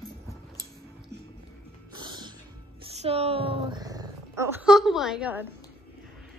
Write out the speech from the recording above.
So, oh my god.